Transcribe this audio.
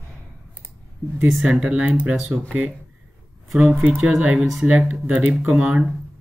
this center line, press OK. From features I will select the rib command.